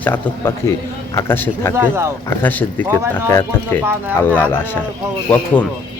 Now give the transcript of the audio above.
চাতক পাখি আকাশে থাকে, আকাশের দিকে তাকায়া থাকে আল্লাহর আশায়, কখন।